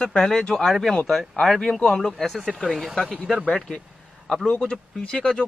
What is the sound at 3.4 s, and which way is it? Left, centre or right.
Speech, centre.